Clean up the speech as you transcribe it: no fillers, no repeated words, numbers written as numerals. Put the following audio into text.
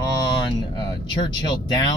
On Churchill Downs.